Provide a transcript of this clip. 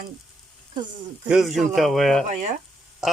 Kızmış Kızgın olan tavaya.